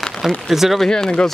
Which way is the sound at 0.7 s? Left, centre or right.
Centre.